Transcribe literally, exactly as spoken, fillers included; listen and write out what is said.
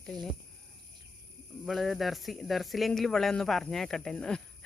ഇനി ഇവള് ദർസി ദർസിലെങ്കിലും ഇവളെ ഒന്ന് പറഞ്ഞേക്കട്ടെ ഇന്ന്.